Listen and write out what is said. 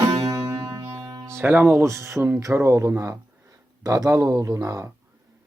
Selam olsun Köroğlu'na, Dadaloğlu'na.